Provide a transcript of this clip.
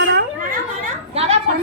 দাদা।